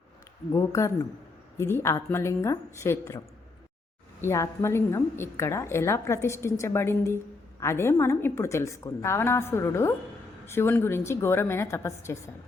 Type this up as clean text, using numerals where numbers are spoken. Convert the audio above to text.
గోకర్ణం ఇది ఆత్మలింగ క్షేత్రం. ఈ ఆత్మలింగం ఇక్కడ ఎలా ప్రతిష్ఠించబడింది అదే మనం ఇప్పుడు తెలుసుకుందాం. రావణాసురుడు శివుని గురించి ఘోరమైన తపస్సు చేశాడు.